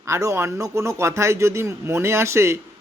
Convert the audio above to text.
আরও অন্য কোনো কথাই যদি মনে আসে।